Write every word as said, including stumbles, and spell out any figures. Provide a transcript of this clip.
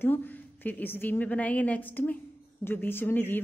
हूँ। फिर इस वी में बनाएंगे नेक्स्ट में, जो बीच में हमने वी।